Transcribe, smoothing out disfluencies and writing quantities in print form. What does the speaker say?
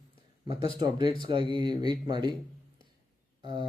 ಮತ್ತಷ್ಟು ಅಪ್ಡೇಟ್ಸ್ಗಾಗಿ ವೆಯ್ಟ್ ಮಾಡಿ.